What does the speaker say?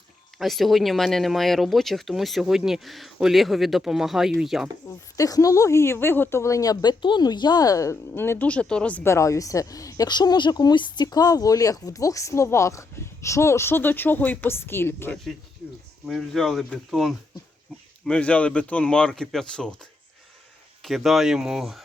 А сьогодні в мене немає робочих, тому сьогодні Олегові допомагаю я. В технології виготовлення бетону я не дуже то розбираюся. Якщо, може, комусь цікаво, Олег, в двох словах, що до чого і поскільки. Значить, ми взяли бетон марки 500. Кидаємо.